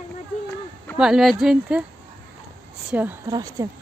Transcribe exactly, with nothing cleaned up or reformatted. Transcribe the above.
Маълумаҷон, ту всё, рафтем.